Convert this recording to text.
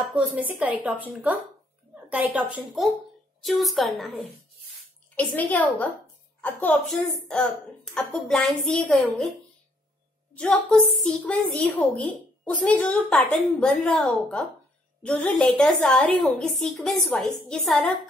आपको उसमें से करेक्ट ऑप्शन को चूज करना है। इसमें क्या होगा, आपको ऑप्शंस, आपको ब्लैंक्स दिए गए होंगे, जो आपको सीक्वेंस दी होगी उसमें जो जो पैटर्न बन रहा होगा, जो जो लेटर्स आ रहे होंगे सीक्वेंस वाइज, ये सारा।